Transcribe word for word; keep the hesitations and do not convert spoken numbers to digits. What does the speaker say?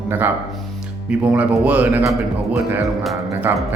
นะครับ มีพวงมาลัย power นะครับ เป็น power แท้โรงงานนะครับ